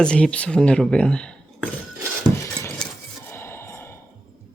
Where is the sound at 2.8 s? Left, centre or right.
Centre.